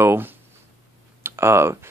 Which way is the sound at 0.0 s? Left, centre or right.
Right.